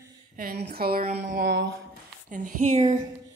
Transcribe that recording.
And color on the wall in here.